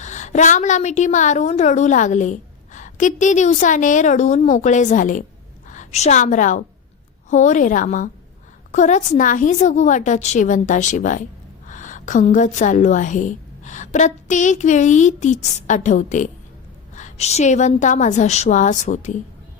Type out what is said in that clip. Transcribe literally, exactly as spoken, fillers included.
रामला मिठी मारून रडू लागले. किती दिवसाने रडून मोकळे झाले. शामराव, हो रे रामा, खरंच नाही जगू वाटत शेवंताशिवाय. खंगत चाललो आहे. प्रत्येक वेळी तीच आठवते. शेवंता माझा श्वास होती.